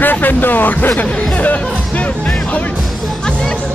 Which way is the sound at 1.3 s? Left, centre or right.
Left.